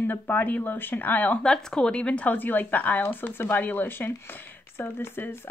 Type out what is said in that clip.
In the body lotion aisle. That's cool. It even tells you like the aisle, so it's a body lotion. So this is